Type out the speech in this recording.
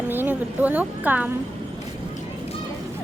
മീൻ കിട്ടുമോ നോക്കാം.